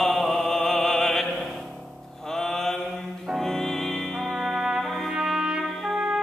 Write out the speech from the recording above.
And peace.